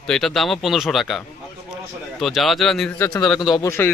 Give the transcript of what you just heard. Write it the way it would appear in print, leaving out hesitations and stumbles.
তো এটার দামও 1500 টাকা। মাত্র 1500 টাকা। তো যারা যারা নিতে চাচ্ছেন তারা কিন্তু অবশ্যই।